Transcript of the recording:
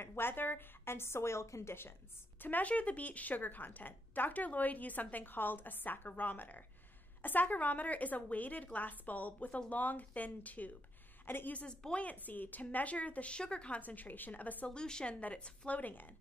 Weather and soil conditions. To measure the beet sugar content, Dr. Lloyd used something called a saccharometer. A saccharometer is a weighted glass bulb with a long, thin tube, and it uses buoyancy to measure the sugar concentration of a solution that it's floating in.